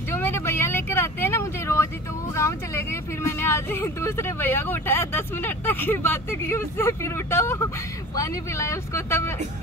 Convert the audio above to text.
जो मेरे भैया लेकर आते हैं ना मुझे रोज ही, तो वो गांव चले गए। फिर मैंने आज दूसरे भैया को उठाया, 10 मिनट तक ही बातें की उससे, फिर उठा वो, पानी पिलाया उसको, तब।